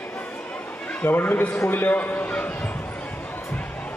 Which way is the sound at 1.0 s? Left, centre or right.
Left.